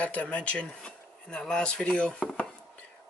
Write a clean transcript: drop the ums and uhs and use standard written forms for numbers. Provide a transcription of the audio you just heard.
Got to mention in that last video.